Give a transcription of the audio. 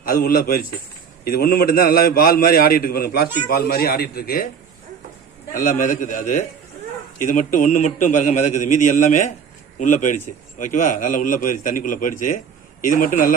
அது உள்ளே போயிடுச்சு. இது ஒன்று மட்டும்தான் நல்லாவே பால் மாதிரி ஆடிட்டு இருக்கு பாருங்க. பிளாஸ்டிக் பால் மாதிரி ஆடிட்டு இருக்கு. நல்லா மிதக்குது அது. இது மட்டும் ஒன்று மட்டும் பாருங்க மிதக்குது. மீதி எல்லாமே உள்ளே போயிடுச்சு. ஓகேவா? நல்லா உள்ளே போயிடுச்சு, தண்ணிக்குள்ளே போயிடுச்சு. இது மட்டும் நல்லா.